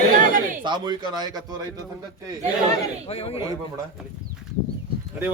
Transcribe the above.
ಸಾಮೂಹಿಕ ನಾಯಕತ್ವ ರೈತ ಸಂಘಕ್ಕೆ. ಹೋಗಿ ಬಂದ್ಬಿಡ.